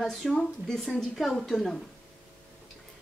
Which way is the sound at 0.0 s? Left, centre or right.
Centre.